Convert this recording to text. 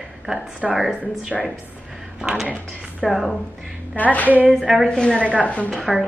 Got stars and stripes on it. So that is everything that I got from Target.